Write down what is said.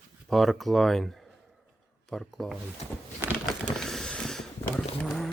Parkline. Parkline. Parkline.